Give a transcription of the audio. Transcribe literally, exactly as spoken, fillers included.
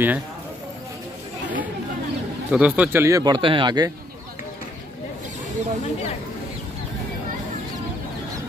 हैं। तो दोस्तों चलिए बढ़ते हैं आगे।